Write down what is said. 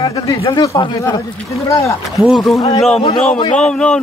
जल्दी जल्दी उस पार ले चलो। वो no no no no.